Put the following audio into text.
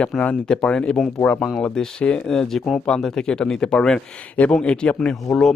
আপনারা নিতে পারেন এবং পুরা বাংলাদেশে যে কোনো প্রান্ত থেকে এটা নিতে পারবেন। এবং এটি আপনি হলো।